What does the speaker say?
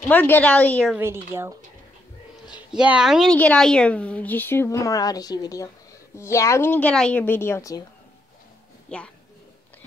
We'll get out of your video. Yeah, I'm gonna get out your Super Mario Odyssey video. Yeah, I'm gonna get out your video too. Yeah.